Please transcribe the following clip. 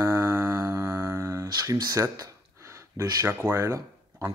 Un Shrimp 7 de chez Aquael en